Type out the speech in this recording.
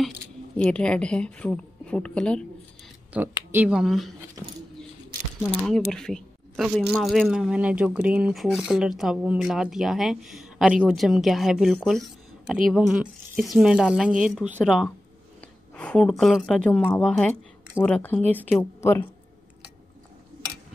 ये रेड है food colour. तो अब हम बनाएंगे बर्फ़ी। तो भाई मावे में मैंने जो green food colour था वो मिला दिया है और यो जम गया है बिल्कुल। और अब हम इसमें डालेंगे दूसरा फूड कलर का जो मावा है वो रखेंगे इसके ऊपर।